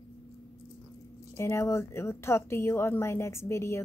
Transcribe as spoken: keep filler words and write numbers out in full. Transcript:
And I will, will talk to you on my next video.